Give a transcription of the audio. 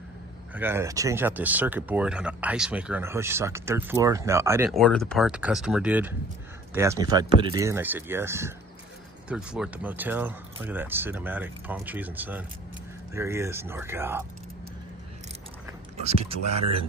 I gotta change out this circuit board on an ice maker on a Hoshizaki third floor. Now, I didn't order the part, the customer did. They asked me if I'd put it in. I said yes. Third floor at the motel. Look at that cinematic palm trees and sun. There he is, NorCal. Let's get the ladder and